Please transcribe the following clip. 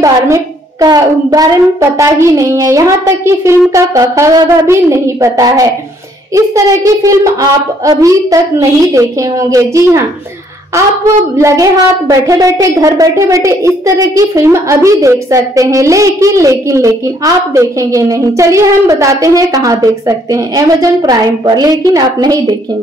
बारे में पता ही नहीं है, यहाँ तक कि फिल्म का क ख ग घ भी नहीं पता है। इस तरह की फिल्म आप अभी तक नहीं देखे होंगे। जी हाँ, आप लगे हाथ बैठे बैठे घर बैठे बैठे इस तरह की फिल्म अभी देख सकते हैं, लेकिन लेकिन लेकिन आप देखेंगे नहीं। चलिए हम बताते हैं कहाँ देख सकते हैं। अमेजन प्राइम पर, लेकिन आप नहीं देखेंगे।